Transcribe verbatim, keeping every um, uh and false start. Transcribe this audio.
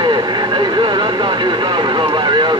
Hey, Judge, I thought you were talking to somebody else.